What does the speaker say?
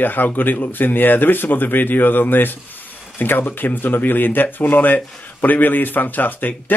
How good it looks in the air. There is some other videos on this. I think Albert Kim's done a really in-depth one on it, but it really is fantastic.